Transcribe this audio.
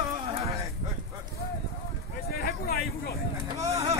Esse aí vai por aí, viu, José?